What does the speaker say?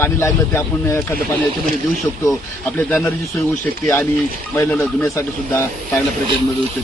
पाणी लागलं ते आपण एखादं पाणी याच्यामध्ये देऊ शकतो. आपल्या जनावरांची सोय होऊ शकते आणि महिलांना धुण्यासाठी सुद्धा चांगल्या प्रकारे मदत होऊ शकते.